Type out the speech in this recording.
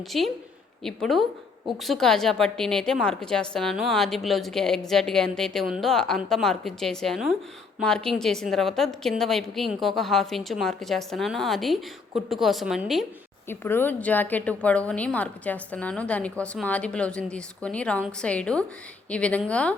ఇప్పుడు ఉక్సు కాజా పట్టీని అయితే మార్క్ చేస్తున్నాను. ఆది బ్లౌజ్కి ఎగ్జాక్ట్గా ఎంతైతే ఉందో అంత మార్క్ చేశాను. మార్కింగ్ చేసిన తర్వాత కింద వైపుకి ఇంకొక half inch mark చేస్తున్నాను, అది కుట్టు కోసం అండి. ఇప్పుడు జాకెట్ పొడవుని మార్క్ చేస్తున్నాను. దానికోసం ఆది బ్లౌజ్ని తీసుకొని రాంగ్ సైడు ఈ విధంగా.